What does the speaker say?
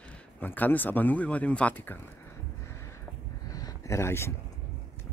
Man kann es aber nur über den Vatikan erreichen.